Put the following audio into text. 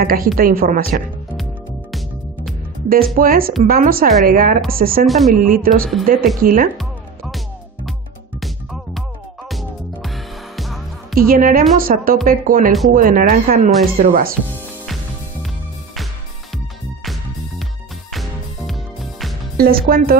Cajita de información. Después vamos a agregar 60 mililitros de tequila y llenaremos a tope con el jugo de naranja nuestro vaso. Les cuento